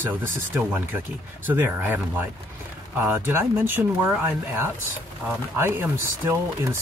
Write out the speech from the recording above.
So this is still one cookie. So there, I haven't lied. Did I mention where I'm at? I am still in